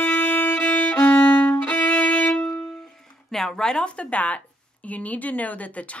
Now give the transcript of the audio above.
Now, right off the bat, you need to know that the